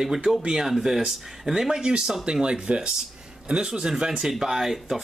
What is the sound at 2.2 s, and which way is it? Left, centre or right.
Speech, right.